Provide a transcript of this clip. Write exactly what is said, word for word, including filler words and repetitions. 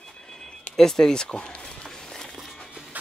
Este disco.